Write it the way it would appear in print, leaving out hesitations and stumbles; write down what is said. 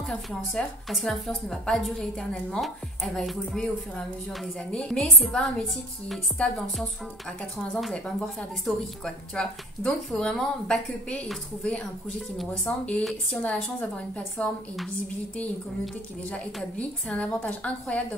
Qu'influenceur, parce que l'influence ne va pas durer éternellement, elle va évoluer au fur et à mesure des années, mais c'est pas un métier qui est stable dans le sens où à 80 ans vous n'allez pas me voir faire des stories, quoi, tu vois. Donc il faut vraiment backuper et trouver un projet qui nous ressemble. Et si on a la chance d'avoir une plateforme et une visibilité et une communauté qui est déjà établie, c'est un avantage incroyable.